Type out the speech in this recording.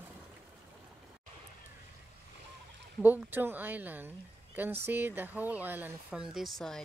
Bugtong Island. Can see the whole island from this side.